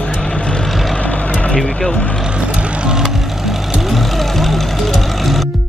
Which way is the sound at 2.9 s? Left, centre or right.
Centre.